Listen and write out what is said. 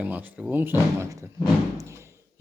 Master, Om Sai master.